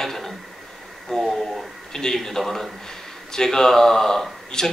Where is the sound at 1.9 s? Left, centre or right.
Centre.